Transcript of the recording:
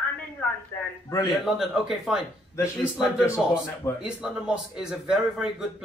I'm in London. Brilliant. You're in London. Okay, fine. The East London Mosque. Network. East London Mosque is a very, very good